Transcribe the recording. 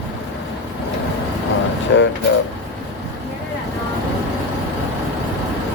เชิญครับ นี่แหละเนาะ